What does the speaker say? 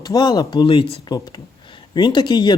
Вала, полиці, тобто, він таки є.